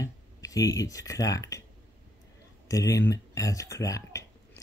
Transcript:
See, it's cracked. The rim has cracked.